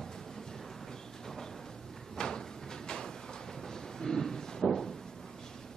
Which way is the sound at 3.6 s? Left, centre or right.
Centre.